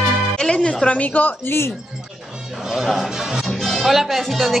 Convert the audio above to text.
Él es nuestro amigo Lee. Hola. Hola, pedacitos de